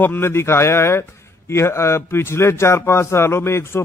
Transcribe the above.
हमने दिखाया है कि पिछले 4-5 सालों में 100।